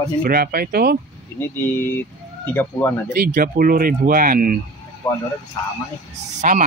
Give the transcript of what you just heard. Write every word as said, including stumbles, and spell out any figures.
Berapa itu? Ini di tiga puluhan aja. tiga puluh ribuan. Ekuadornya sama nih. Sama.